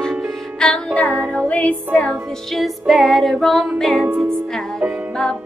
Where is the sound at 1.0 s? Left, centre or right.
Centre.